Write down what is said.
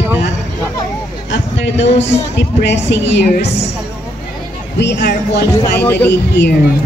After those depressing years, we are all finally here.